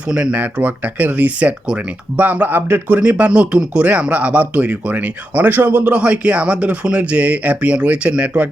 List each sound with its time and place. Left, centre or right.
0.1 s speech: right